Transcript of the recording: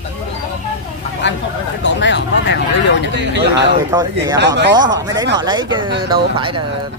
Anh cũng thấy họ có hàng họ vô nhận. Thì thôi thì họ có họ mới đến họ lấy chứ đâu phải là.